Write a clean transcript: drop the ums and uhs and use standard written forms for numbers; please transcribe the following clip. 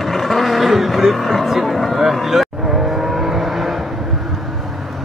Il voulait pas le tirer. Ouais.